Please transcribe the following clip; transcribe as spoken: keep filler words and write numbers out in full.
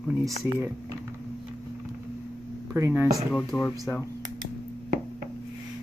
When you see it. Pretty nice little Dorbz though.